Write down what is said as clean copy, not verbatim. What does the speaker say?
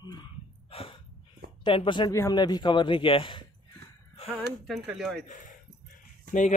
10% भी हमने अभी कवर नहीं किया है। हाँ, 10 कर लिया। नहीं।